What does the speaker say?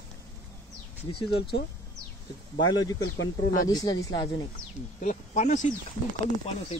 This is also biological control. हा, दिसलं दिसलं अजून एक. त्याला पानासहित खालून खालून पानासहित.